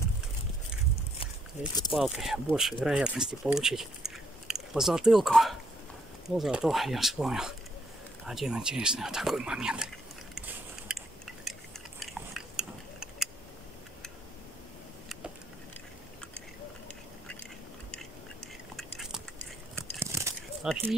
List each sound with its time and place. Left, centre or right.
1.9 s speech: centre
10.3 s a sound: centre
12.0 s biting: centre
18.8 s biting: centre
20.6 s speech: centre